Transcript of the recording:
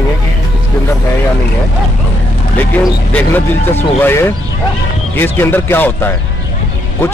है कि इसके अंदर है या नहीं है, लेकिन देखना दिलचस्प होगा ये कि इसके अंदर क्या होता है। कुछ।